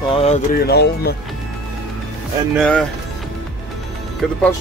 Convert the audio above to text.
Nou ja, 3,5 maar. En ik heb er pas.